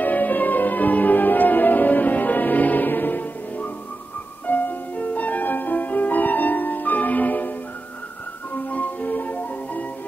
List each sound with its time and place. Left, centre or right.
0.0 s music: left
8.5 s music: left